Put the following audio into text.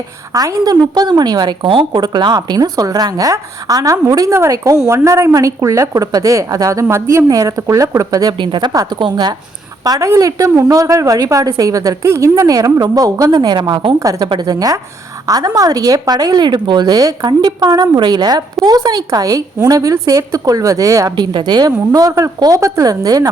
5:30 மணி வரைக்கும் கொடுக்கலாம் அப்படின்னு சொல்கிறாங்க. ஆனால் முடிந்த வரைக்கும் 1:30 மணிக்குள்ளே கொடுப்பது, அதாவது மதியம் நேரத்துக்குள்ளே கொடுப்பது அப்படின்றத பார்த்துக்கோங்க. படையலிட்டு முன்னோர்கள் வழிபாடு செய்வதற்கு இந்த நேரம் ரொம்ப உகந்த நேரமாகவும் கருதப்படுதுங்க. அதை மாதிரியே படையலிடும்போது கண்டிப்பான முறையில் பூசணிக்காயை உணவில் சேர்த்து கொள்வது அப்படின்றது முன்னோர்கள் கோபத்திலிருந்து.